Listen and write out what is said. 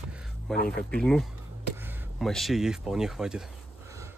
Маленько пильну, мощей ей вполне хватит.